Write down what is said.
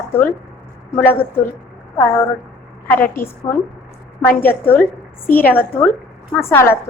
தூள், மிளகுத்தூள் ஒரு அரை டீஸ்பூன், மஞ்சத்தூள், சீரகத்தூள், மசாலாத்தூள்.